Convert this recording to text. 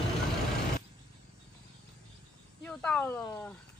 又到了。